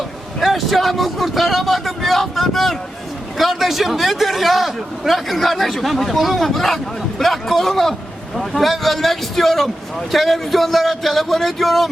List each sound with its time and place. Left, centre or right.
0.3 s a man's voice: centre